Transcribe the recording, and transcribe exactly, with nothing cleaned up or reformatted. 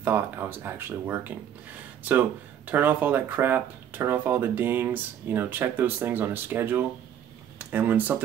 Thought I was actually working. So turn off all that crap, turn off all the dings, you know, check those things on a schedule. And when something